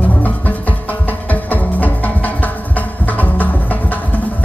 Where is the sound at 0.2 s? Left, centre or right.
Left.